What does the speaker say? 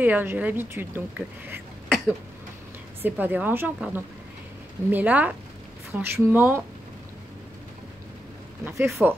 Hein, j'ai l'habitude, donc c'est pas dérangeant, pardon. Mais là, franchement, on a fait fort.